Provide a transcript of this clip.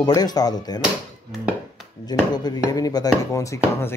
वो बड़े उस्ताद होते हैं ना, जिनको फिर ये भी नहीं पता कि कौन सी कहाँ से।